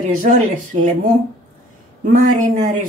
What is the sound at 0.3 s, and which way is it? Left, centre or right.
Speech, right.